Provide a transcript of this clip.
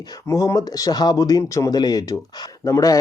മുഹമ്മദ് ഷഹാബുദ്ദീൻ ചുമതലയേറ്റു. നമ്മുടെ